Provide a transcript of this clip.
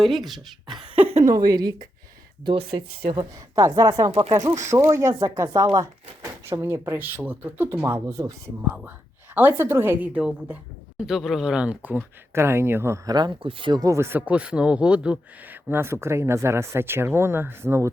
Рік же ж. Новий рік. Досить всього. Так, зараз я вам покажу, що я заказала, що мені прийшло. Тут мало, зовсім мало. Але це друге відео буде. Доброго ранку, крайнього ранку цього високосного году. У нас Україна зараз вся червона, знову.